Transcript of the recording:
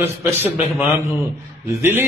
Special मेहमान हूँ।